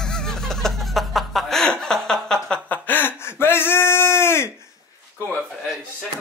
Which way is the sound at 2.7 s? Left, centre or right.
Left.